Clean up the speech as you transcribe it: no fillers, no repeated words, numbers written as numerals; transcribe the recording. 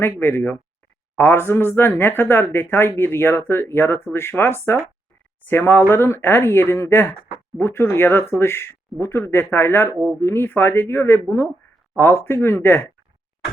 Veriyor. Arzımızda ne kadar detay bir yaratılış varsa semaların her yerinde bu tür yaratılış, bu tür detaylar olduğunu ifade ediyor ve bunu 6 günde.